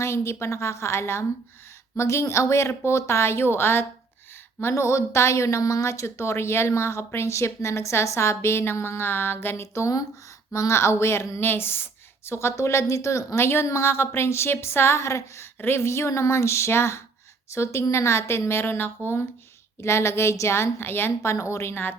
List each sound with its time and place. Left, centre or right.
0.0 s speech: left